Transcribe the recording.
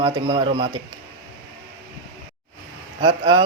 Ating mga aromatic. At ang